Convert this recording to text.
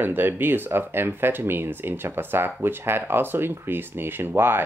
The abuse of amphetamines in Champasak, which had also increased nationwide.